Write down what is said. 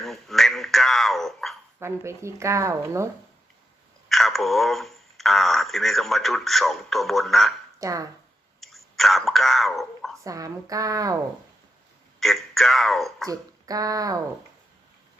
เน้น9 ฟันไปที่9เนาะ ครับผม ทีนี้ก็มาชุดสองตัวบนนะ จ้ะ 39 39 79 79